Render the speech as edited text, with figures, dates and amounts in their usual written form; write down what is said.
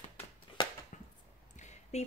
The